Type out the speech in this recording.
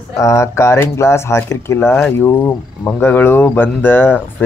ಕಾರಿನ ಗ್ಲಾಸ್ ಹಾಕಿರ್ಕಿಲ್ಲ. ಇವು ಮಂಗಗಳು ಬಂದ.